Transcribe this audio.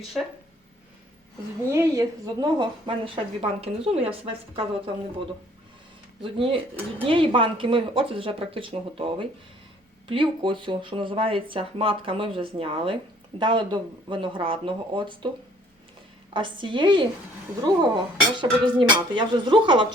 З одного, в мене ще дві банки внизу, але я все весь показувати вам не буду. З однієї банки ми оцет вже практично готовий. Плівку оцю, що називається матка, ми вже зняли, дали до виноградного оцту. А з цієї, другого, я ще буду знімати. Я вже зрухала.